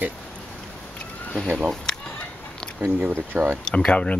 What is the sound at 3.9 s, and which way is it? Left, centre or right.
Speech, left.